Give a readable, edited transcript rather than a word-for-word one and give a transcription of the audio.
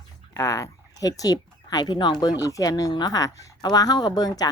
เฮ็ดคลิปให้พี่น้องเบิ่งอีกเทื่อนึงเนาะค่ะ เพราะว่าเฮาก็เบิ่งจาก